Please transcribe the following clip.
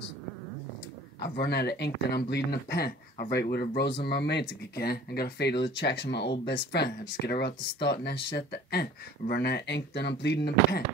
I run out of ink, then I'm bleeding a pen. I write with a rose, I'm romantic again. I got a fatal attraction, my old best friend. I just get her out the start and that shit at the end. I run out of ink, then I'm bleeding a pen.